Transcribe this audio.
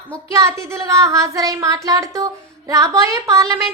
ముఖ్య అతిథులుగా హాజరై మాట్లాడుతూ రాబోయే పార్లమెంట్.